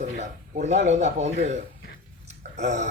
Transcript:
இருந்தார். ஒரு நாள் வந்து அப்போ வந்து.